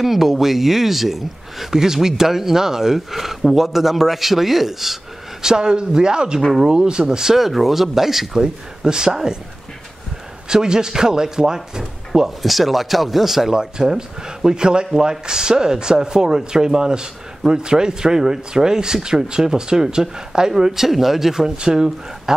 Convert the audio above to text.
Symbol we're using because we don't know what the number actually is. So the algebra rules and the surd rules are basically the same. So we just collect like, well, instead of like, I was going to say like terms, we collect like surd. So 4 root 3 minus root 3, 3 root 3, 6 root 2 plus 2 root 2, 8 root 2. No different to